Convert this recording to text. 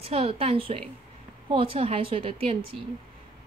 测淡水或测海水的电极。